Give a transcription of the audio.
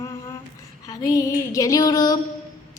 Abi geliyorum.